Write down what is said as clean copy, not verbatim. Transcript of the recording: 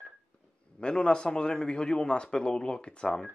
Menu nás samozrejme vyhodilo naspäť, lebo dlho kecam.